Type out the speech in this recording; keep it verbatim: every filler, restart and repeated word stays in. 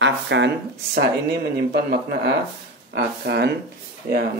Akan, sa ini menyimpan makna a, akan ya.